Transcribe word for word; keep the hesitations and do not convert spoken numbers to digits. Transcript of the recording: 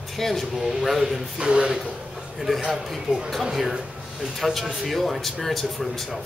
Tangible rather than theoretical, and to have people come here and touch and feel and experience it for themselves.